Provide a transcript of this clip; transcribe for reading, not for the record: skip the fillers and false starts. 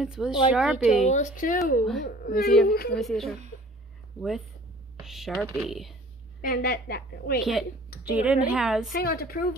It's with Sharpie. Like You told us too. Let me see the Sharpie. With Sharpie. And that wait. Jaden has. Hang on to prove.